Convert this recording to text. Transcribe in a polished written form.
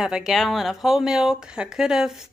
I have a gallon of whole milk. I could have